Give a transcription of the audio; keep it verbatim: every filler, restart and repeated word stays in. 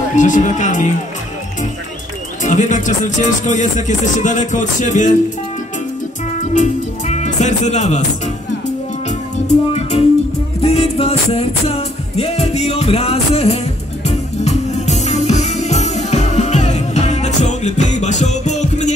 Rzeszowiakami. A wiem, jak czasem ciężko jest, jak jesteście daleko od siebie. Serce dla was. Gdy dwa serca nie biją razem, a ciągle byłaś obok mnie.